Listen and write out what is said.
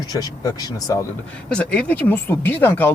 Güç akışını sağlıyordu. Mesela evdeki musluğu birden